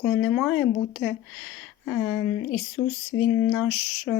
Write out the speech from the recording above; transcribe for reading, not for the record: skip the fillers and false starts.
Не має бути. Ісус, Він наш.